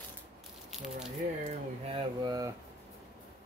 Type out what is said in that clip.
So right here we have.